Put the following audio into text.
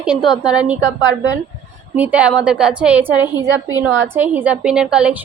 কিন্তু আপনারা নিকাব পারবেন নিতে আমাদের কাছে। এছাড়া হিজাব পিনও আছে, হিজাব পিনের কালেকশন।